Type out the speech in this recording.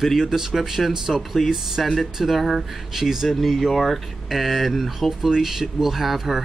video description, so please send it to her. She's in New York, and hopefully she will have her.